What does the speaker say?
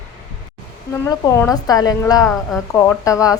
നമ്മൾ പോണ സ്ഥലങ്ങൾ കോട്ടവാസൽ.